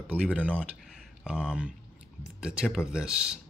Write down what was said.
Believe it or not, the tip of this